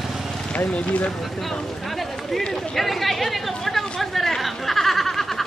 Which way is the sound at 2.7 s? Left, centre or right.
Centre.